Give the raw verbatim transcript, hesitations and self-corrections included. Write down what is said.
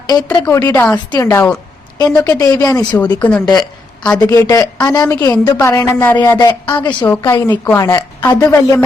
എത്ര കോടിയുടെ ആസ്തി ഉണ്ടാവും എന്നൊക്കെ ദേവയാനി ചോദിക്കുന്നുണ്ട്. അത് കേട്ട് അനാമിക എന്തു പറയണമെന്നറിയാതെ ആകെ ഷോക്കായി നിൽക്കുവാണ്. അത് വല്യമ്മ.